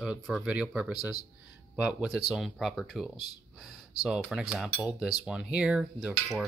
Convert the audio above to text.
for video purposes, but with its own proper tools. So for an example, this one here, the four